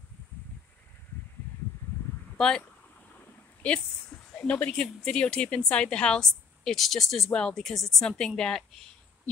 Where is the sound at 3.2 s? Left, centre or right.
Centre.